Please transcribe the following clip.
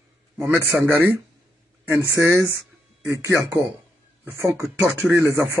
Mohamed Sangari, N16 et qui encore ne font que torturer les enfants.